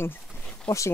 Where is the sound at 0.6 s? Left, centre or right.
Left.